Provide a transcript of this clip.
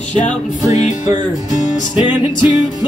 Shouting free bird, standing too.